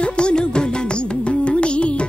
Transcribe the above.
పునుగుల నూనె.